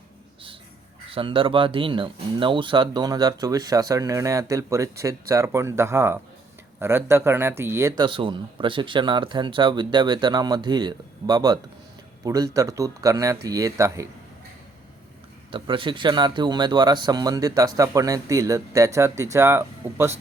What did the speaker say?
संदर्भाधीन 9/7/2024 शासन निर्णयातील परिच्छेद 4.10 रद्द करण्यात येत असून प्रशिक्षणार्थ्यांच्या विद्यावेतनामधील बाबत पुढील तरतूद करण्यात येत आहे. तर प्रशिक्षणार्थी उमेदवारास संबंधित आस्थापनेतील त्याच्या तिच्या.